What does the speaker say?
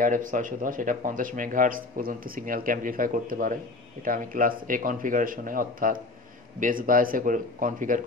ARF 610, এটা 50 megahertz পর্যন্ত সিগন্যালকে amplify করতে পারে। এটা আমি ক্লাস এ কনফিগারেশনে অর্থাৎ বেস বায়াসে কনফিগার।